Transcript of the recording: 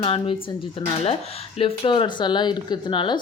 Non veg செஞ்சதுனால left overs எல்லாம் இருக்கிறதுனால.